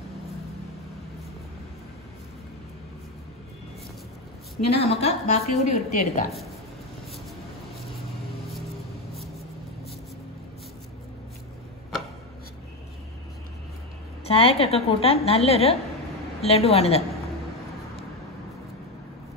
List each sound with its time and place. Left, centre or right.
4.6 s a woman's voice: centre
14.2 s a woman's voice: centre